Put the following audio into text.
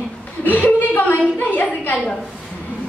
Vine con manguitas y hace calor.